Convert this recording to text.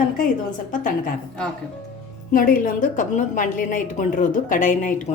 ತನಕ ಇದು ಒಂದು ಸ್ವಲ್ಪ ತಣ್ಣಗಾಗುತ್ತೆ. ನೋಡಿ, ಇಲ್ಲೊಂದು ಕಬ್ಬಿಣದ ಬಾಣಲಿನ ಇಟ್ಕೊಂಡಿರೋದು, ಕಡಾಯಿನ.